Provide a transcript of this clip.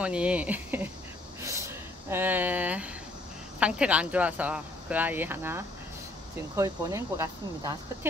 상태가 안 좋아서 그 아이 하나 지금 거의 보낸 것 같습니다. 커팅.